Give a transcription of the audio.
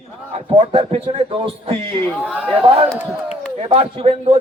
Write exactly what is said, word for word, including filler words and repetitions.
আর পর্দার পেছনে দোস্তি। এবার এবার শুভেন্দু।